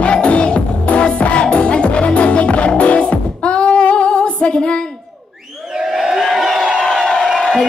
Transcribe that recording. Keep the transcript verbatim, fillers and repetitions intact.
Your side and tell them that they get this. Oh, second hand.